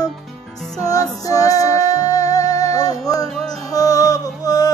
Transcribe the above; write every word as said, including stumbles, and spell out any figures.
Sorcerer of the world.